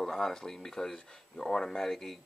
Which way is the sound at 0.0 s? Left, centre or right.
Centre.